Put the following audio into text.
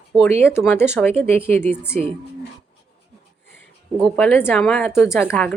পরিয়ে তোমাদের সবাইকে দেখিয়ে দিচ্ছি। গোপালের জামা এত ঘাগরা।